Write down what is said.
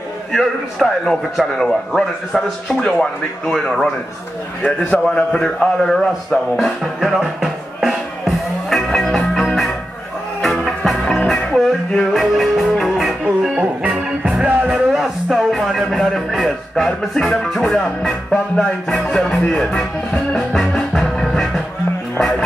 Your style now for Channel 1. Run it. This is the Studio One lick doing, run it. Yeah, this is one for all of the Rasta woman, you know. Would you? All of the Rasta woman them in the place. Cause I sing them tune from 1978. My